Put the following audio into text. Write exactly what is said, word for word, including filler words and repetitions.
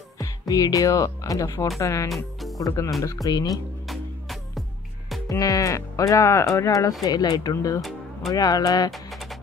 Video അല്ല photo ഞാൻ കൊടുക്കുന്നുണ്ട് സ്ക്രീനിൽ. പിന്നെ ഒരാ ഒരാളെ സെയിലായിട്ടുണ്ട്, ഒരാളെ.